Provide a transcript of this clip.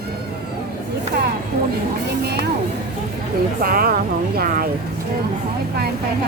สีฟ้าคูนี่ของยายแมว สีฟ้าของยาย เออของไอ้ปานไปทาง